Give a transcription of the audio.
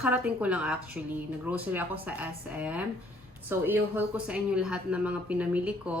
Karating ko lang actually. Nag-grocery ako sa SM. So, i-haul ko sa inyo lahat ng mga pinamili ko.